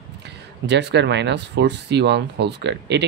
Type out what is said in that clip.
Z square minus 4 C one whole square. এটা।